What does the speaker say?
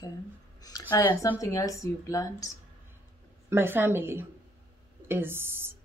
Okay. Ah, yeah, something else you've learned. My family is.